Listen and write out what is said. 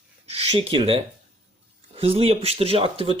Şu şekilde hızlı yapıştırıcı aktivatör.